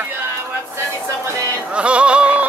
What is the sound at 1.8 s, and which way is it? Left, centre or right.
Music, centre.